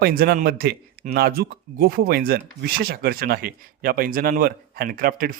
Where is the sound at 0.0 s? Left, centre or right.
Right.